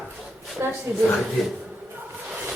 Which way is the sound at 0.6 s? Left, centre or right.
Right.